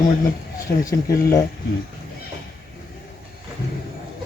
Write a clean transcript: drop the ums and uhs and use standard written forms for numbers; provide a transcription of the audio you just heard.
Sanction केलेलं आहे.